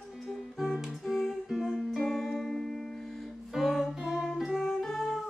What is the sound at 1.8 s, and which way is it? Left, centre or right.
Music, centre.